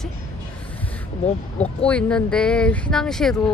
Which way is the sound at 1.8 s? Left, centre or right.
Centre.